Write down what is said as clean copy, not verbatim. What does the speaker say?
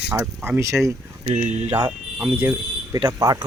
আর আমি যে এটা পাঠ।